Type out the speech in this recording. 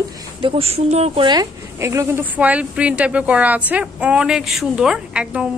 দেখুন সুন্দর করে এগুলো কিন্তু ফয়েল প্রিন্ট টাইপের করা আছে, অনেক সুন্দর একদম।